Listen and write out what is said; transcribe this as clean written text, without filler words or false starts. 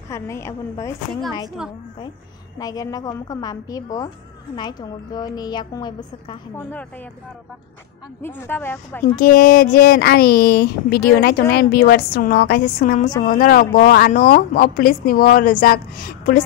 Kharnai aboni bagui chwng nai tongo hingke naigerna omo khe mampi bo nai tongo boni yakung bai bwswk ka hinui. Hinkhe je ani video nai tongnai viewers rokno kaisa swngna muchungo norok bo ano o police ni o rijak police.